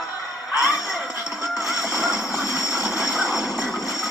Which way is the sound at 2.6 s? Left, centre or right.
Left.